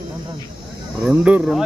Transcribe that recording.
రెండు రెండు.